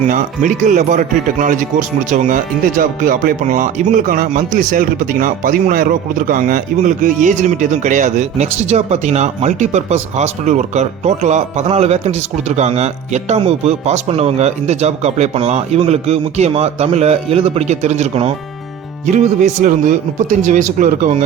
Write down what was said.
Medical laboratory technology course முடிச்சவங்க இந்த ஜாப்க்கு அப்ளை பண்ணலாம். இவங்களுக்கான மந்த்லி சேலரி பார்த்தீங்கன்னா 13,000 ரூபா கொடுத்துருக்காங்க. இவங்களுக்கு ஏஜ் லிமிட் எதுவும் கிடையாது. நெக்ஸ்ட் ஜாப் பார்த்தீங்கன்னா multi purpose hospital worker. டோட்டலாக 14 வேகன்சிஸ் கொடுத்துருக்காங்க. எட்டாம் வகுப்பு பாஸ் பண்ணவங்க இந்த ஜாப்க்கு அப்ளை பண்ணலாம். இவங்களுக்கு முக்கியமாக தமிழை எழுத படிக்க தெரிஞ்சிருக்கணும். 20 வயசுலேருந்து 35 வயசுக்குள்ளே இருக்கவங்க.